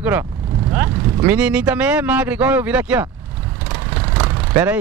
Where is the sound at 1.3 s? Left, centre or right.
Centre.